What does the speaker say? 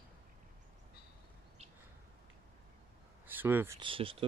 Swift system.